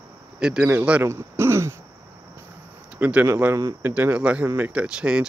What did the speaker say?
It didn't let him. It didn't let him make that change.